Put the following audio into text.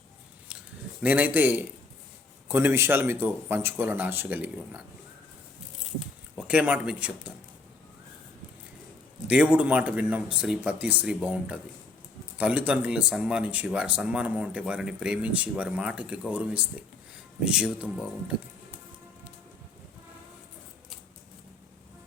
నేనైతే కొన్ని విషయాలు మీతో పంచుకోవాలని ఆశ కలిగి ఉన్నాను. ఒకే మాట మీకు చెప్తాను. దేవుడు మాట విన్నాం స్త్రీ, పతి స్త్రీ బాగుంటుంది. తల్లిదండ్రుల్ని సన్మానించి వారి సన్మానము అంటే వారిని ప్రేమించి వారి మాటకి గౌరవిస్తే మీ జీవితం బాగుంటుంది.